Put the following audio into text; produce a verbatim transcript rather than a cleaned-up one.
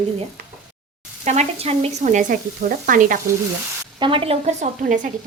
घेऊया. टमाटे छान मिक्स होण्यासाठी थोडं पाणी टाकून घेऊया. टमाटे लवकर सॉफ्ट होण्यासाठी.